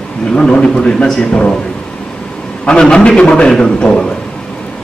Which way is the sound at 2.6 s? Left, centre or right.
Centre.